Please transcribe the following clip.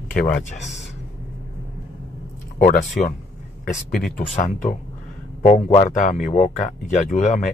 que vayas. Oración. Espíritu Santo, pon guarda a mi boca y ayúdame.